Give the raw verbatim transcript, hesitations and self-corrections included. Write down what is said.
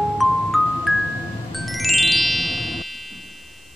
(no speech)